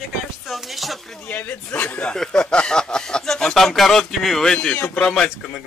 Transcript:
Мне кажется, он мне счет предъявит за Он там короткими в эти компроматика.